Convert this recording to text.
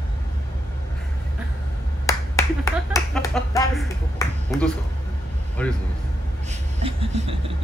大好きここ。本当ですか？ありがとうございます。